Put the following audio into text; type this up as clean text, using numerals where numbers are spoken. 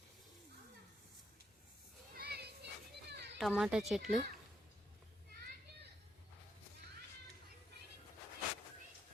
టమాటా చెట్లు.